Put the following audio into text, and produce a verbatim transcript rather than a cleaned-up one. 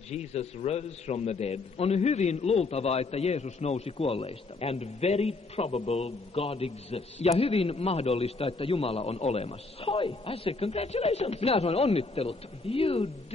Jesus rose from the dead, On hyvin luultavaa, että Jeesus nousi kuolleista. And very probable God exists. Ja hyvin mahdollista, että Jumala on olemassa. Hoi! I said, "Congratulations." Minä sanoin onnittelut. You.